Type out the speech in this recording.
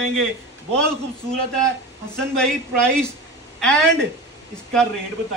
बहुत खूबसूरत है। हसन भाई, प्राइस एंड इसका रेट बताइए।